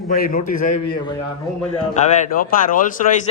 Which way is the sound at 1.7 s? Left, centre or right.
Left.